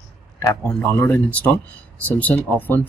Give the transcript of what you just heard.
Tap on download and install. Samsung often